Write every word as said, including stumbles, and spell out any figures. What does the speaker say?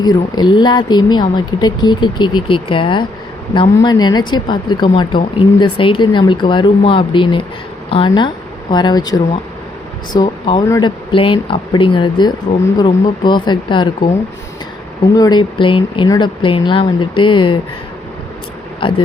எல்லாத்தையுமே அவன்கிட்ட கேட்க கேட்க கேட்க நம்ம நினச்சே பார்த்துருக்க மாட்டோம், இந்த சைட்லேருந்து நம்மளுக்கு வருமா அப்படின்னு. ஆனால் வர வச்சுருவான். ஸோ அவனோட பிளேன் அப்படிங்கிறது ரொம்ப ரொம்ப பர்ஃபெக்டாக இருக்கும். உங்களுடைய பிளேன், என்னோடய பிளேன்லாம் வந்துட்டு அது.